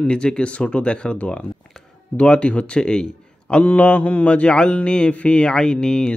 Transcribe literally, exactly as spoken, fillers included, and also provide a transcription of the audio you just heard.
নিজেকে ছোট দেখার দোয়া। দোয়াটি হচ্ছে এই: আল্লাহুম্মা জাআলনি ফি আইনি।